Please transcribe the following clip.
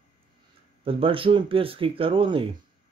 Под большой имперской короной.